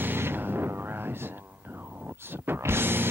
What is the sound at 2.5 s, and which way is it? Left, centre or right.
Music, right.